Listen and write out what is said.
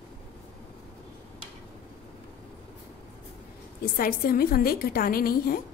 इस साइड से हमें फंदे घटाने नहीं हैं।